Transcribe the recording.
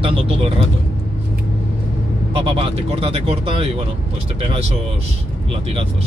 Todo el rato. Pa, pa, pa, te corta, te corta y bueno, pues te pega esos latigazos.